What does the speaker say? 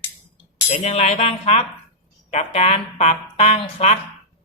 เป็นอย่างไรบ้างครับ กับการปรับตั้งคลัตช์